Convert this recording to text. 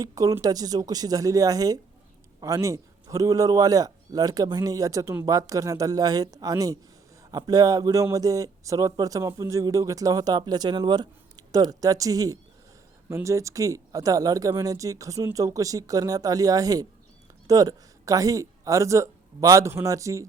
करून त्याची चौकशी झालेली आहे आणि फोर व्हीलरवाल्या लाडक्या बहिणी याच्यातून बाद करण्यात आलेल्या आहेत. आणि आपल्या व्हिडिओमध्ये सर्वात प्रथम आपण जे व्हिडिओ घेतला होता आपल्या चॅनलवर, तर त्याचीही म्हणजेच की आता लाडक्या बहिणीची खसून चौकशी करण्यात आली आहे, तर काही अर्ज बाद होण्याची.